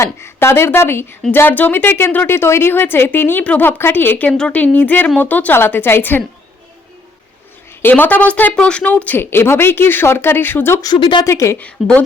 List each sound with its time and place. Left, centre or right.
0.0 s speech: left
4.3 s speech: centre
4.5 s speech: left
7.8 s speech: left
8.5 s speech: centre
8.9 s speech: left
9.3 s speech: left
10.8 s speech: left
11.3 s a woman's voice: left
11.6 s speech: left